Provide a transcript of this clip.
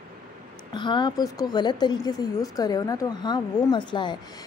हाँ, आप उसको गलत तरीके से यूज़ कर रहे हो ना, तो हाँ वो मसला है।